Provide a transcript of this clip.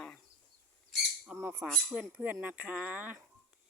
เอามาฝากเพื่อนๆนะคะ